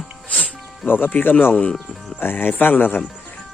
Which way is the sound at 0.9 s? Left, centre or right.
Left.